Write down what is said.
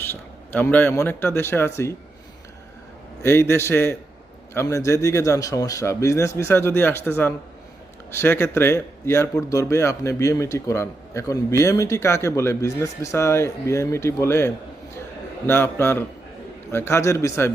আমরা এমন একটা দেশে আছি, এই দেশে আপনি যেদিকে যান সমস্যা। বিজনেস ভিসায় যদি আসতে চান সেক্ষেত্রে এয়ারপোর্ট ধরবে, আপনি বিএমইটি করান। এখন বিএমইটি কাকে বলে? বিজনেস ভিসায় বিএমইটি বলে না আপনার কাজের ভিসায়?